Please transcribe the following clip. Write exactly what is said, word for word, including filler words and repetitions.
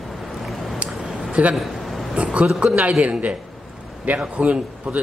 그러니까 그것도 끝나야 되는데 내가 공연 보던.